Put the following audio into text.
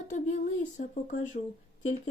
Тобі лиса покажу, тільки.